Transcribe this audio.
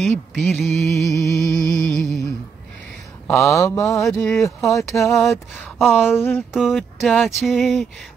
বিলি, আমার হঠাৎ আলতো টাচে।